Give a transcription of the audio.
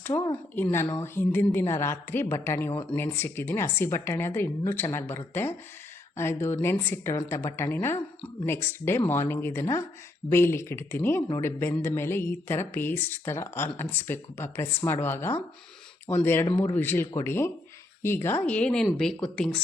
ಇನ್ನು ನಾನು ಹಿಂದಿನ ದಿನ ರಾತ್ರಿ ಬಟಾಣಿ ನೆನೆಸಿಟ್ಟಿದ್ದೀನಿ. ಹಸಿ ಬಟಾಣಿ ಆದರೆ ಇನ್ನೂ ಚೆನ್ನಾಗಿ ಬರುತ್ತೆ. ಇದು ನೆನೆಸಿಟ್ಟಿರೋಂಥ ಬಟಾಣಿನ next day morning ಇದನ್ನು ಬೇಯಲಿಕ್ಕೆ ಇಡ್ತೀನಿ. ನೋಡಿ, ಬೆಂದ ಮೇಲೆ ಈ ಥರ ಪೇಸ್ಟ್ ಥರ ಅನಿಸ್ಬೇಕು. ಪ್ರೆಸ್ ಮಾಡುವಾಗ ಒಂದು 2-3 ವಿಜಿಲ್ ಕೊಡಿ. ಈಗ ಏನೇನು ಬೇಕು ಥಿಂಗ್ಸ್.